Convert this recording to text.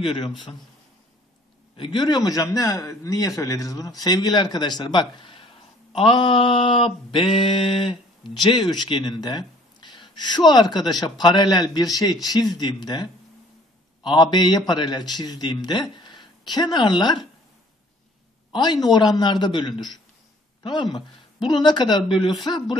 Görüyor musun? Görüyorum hocam. Niye söylediniz bunu? Sevgili arkadaşlar bak. A, B, C üçgeninde şu arkadaşa paralel bir şey çizdiğimde, AB'ye paralel çizdiğimde kenarlar aynı oranlarda bölünür. Tamam mı? Bunu ne kadar bölüyorsa buraya